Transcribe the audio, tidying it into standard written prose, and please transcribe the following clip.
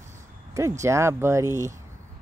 Good job, buddy.